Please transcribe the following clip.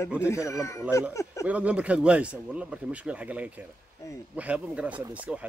Cunto keena, wallahi lambarkaad waayeysaa, war lambarka mashkuul xagga laga keena. Waxyaaba ma garanaysaa iska waxaa.